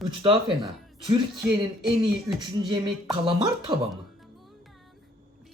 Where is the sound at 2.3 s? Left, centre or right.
Centre.